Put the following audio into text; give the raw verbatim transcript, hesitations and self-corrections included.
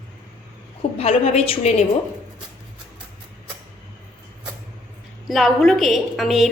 খুব ভালোভাবেই ছুলে নেব। লাউগুলোকে আমি।